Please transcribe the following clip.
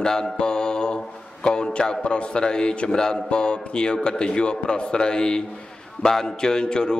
ចម្រើនពរកូនចៅប្រុសស្រី ចម្រើនពរភ្ញៀវកិត្តិយសប្រុសស្រី បានអញ្ជើញចូល។